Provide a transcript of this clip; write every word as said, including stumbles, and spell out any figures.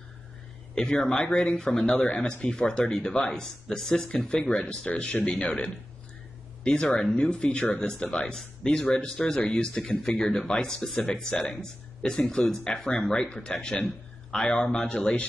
If you are migrating from another M S P four thirty device, the sysconfig registers should be noted. These are a new feature of this device. These registers are used to configure device-specific settings. This includes F RAM write protection, I R modulation,